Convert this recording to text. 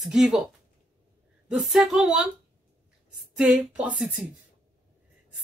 Give up. The second one, stay positive.